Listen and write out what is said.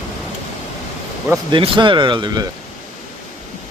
Burası deniz feneri herhalde birader.